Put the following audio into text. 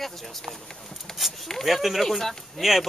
Bo ja w tym roku. Nie, bo.